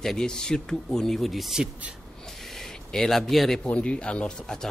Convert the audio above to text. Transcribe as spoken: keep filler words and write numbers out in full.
Surtout au niveau du site. Et elle a bien répondu à notre attention.